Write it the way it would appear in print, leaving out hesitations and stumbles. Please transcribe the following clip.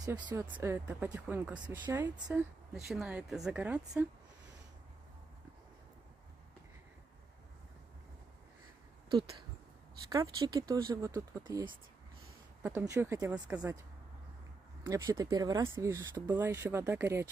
Все-все это потихоньку освещается, начинает загораться. Тут шкафчики тоже вот тут вот есть. Потом, что я хотела сказать. Я вообще-то первый раз вижу, что была еще вода горячая.